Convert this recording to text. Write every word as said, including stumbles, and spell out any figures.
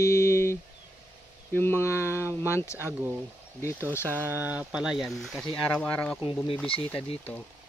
Yung mga months ago dito sa palayan, kasi araw-araw akong bumibisita dito.